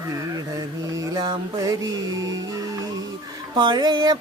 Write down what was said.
വീണ നീലാംബരി. പഴയ.